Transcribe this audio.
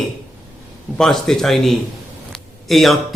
বাঁচতে চাইনি। এই।